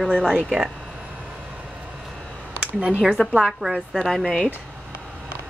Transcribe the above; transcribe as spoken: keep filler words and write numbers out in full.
Really like it. And then here's a black rose that I made.